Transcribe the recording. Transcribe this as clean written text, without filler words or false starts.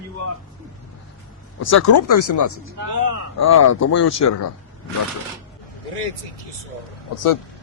Оця крупна 18? А, то моя черга. Дякую. 30 і 40. Оце.